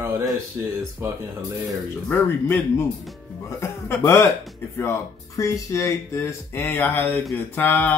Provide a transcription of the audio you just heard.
Bro, that shit is fucking hilarious. It's a very mid movie, but if y'all appreciate this and y'all had a good time,